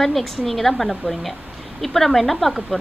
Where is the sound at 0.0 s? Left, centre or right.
Centre.